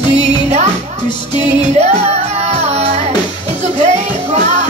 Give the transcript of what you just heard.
Christina, Christina, it's okay to cry.